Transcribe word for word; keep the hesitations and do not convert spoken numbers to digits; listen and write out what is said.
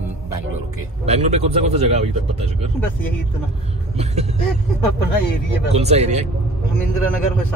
Bangalore. Okay, Bangalore में कौन सा कौन सा जगह अभी तक पता है शुक्र? बस यही इतना अपना एरिया बस। कौन सा एरिया है? हम इंदिरा नगर।